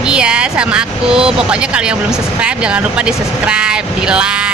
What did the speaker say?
Ya sama aku. Pokoknya kalau yang belum subscribe jangan lupa di subscribe, di like.